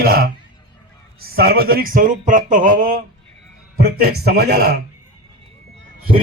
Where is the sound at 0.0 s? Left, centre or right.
Right.